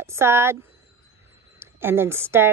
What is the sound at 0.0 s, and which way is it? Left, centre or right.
Speech, centre.